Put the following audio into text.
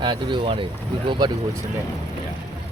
2 to 1 We go back to Ho Chi Minh. Yeah.